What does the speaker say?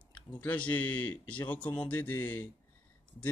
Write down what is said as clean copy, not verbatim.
Donc là, j'ai recommandé des